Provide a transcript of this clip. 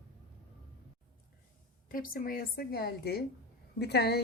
Tepsi mayası geldi. Bir tane.